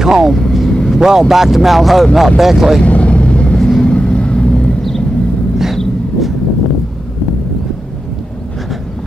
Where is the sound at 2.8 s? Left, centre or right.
Left.